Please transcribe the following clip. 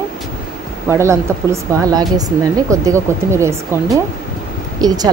వడలంతా పులుసు బాగా లాగేసిందండి. కొద్దిగా కొత్తిమీర వేసుకోండి. ఇది చాలా.